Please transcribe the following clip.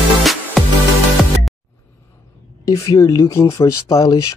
If you're looking for stylish,